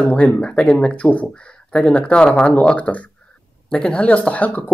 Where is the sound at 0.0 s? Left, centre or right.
Centre.